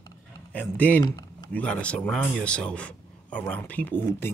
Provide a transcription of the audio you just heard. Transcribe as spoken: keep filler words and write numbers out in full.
And then you gotta surround yourself around people who think.